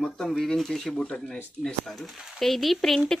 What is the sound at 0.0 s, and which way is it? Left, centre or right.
Speech, centre.